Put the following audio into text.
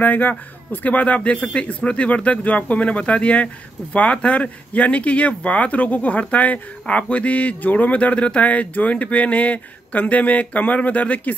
बढ़ाएगा। उसके बाद आप देख सकते हैं स्मृतिवर्धक, जो आपको मैंने बता दिया है। वातहर, यानी कि ये वात रोगों को हरता है। आपको यदि जोड़ों में दर्द रहता है, जॉइंट पेन है, कंधे में, कमर में दर्द है, किसी